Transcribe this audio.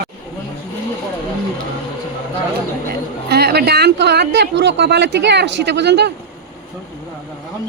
হ্যাঁ, এবার ডান হাত দিয়ে পুরো কপালের থেকে আর শীতে পর্যন্ত।